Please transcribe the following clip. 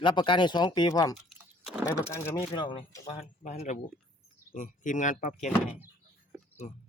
รับประกันให้2 ปีพร้อม ใบประกันก็มีพี่น้องนี่บ้านระบุ นี่ทีมงานปรับเขียนให้ นี่